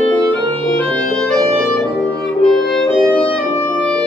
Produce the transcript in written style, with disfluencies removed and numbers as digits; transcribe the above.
(no speech)